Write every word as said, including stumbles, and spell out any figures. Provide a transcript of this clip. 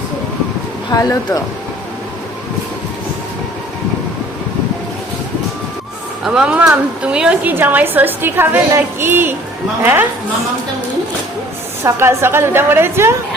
ভালো তো। মাম্মাম, তুমিও কি জামাই ষষ্ঠী খাবে নাকি? হ্যাঁ, সকাল সকাল উঠে পড়েছো।